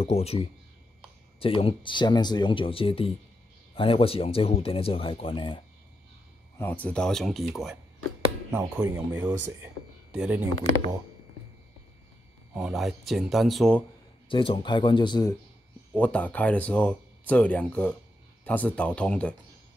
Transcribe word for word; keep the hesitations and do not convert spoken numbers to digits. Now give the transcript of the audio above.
过去，这永下面是永久接地，按呢我是用这负电咧做开关的，那我知道上奇怪，那有可能用袂好势，伫咧量几波。哦，来简单说，这种开关就是我打开的时候，这两个它是导通的。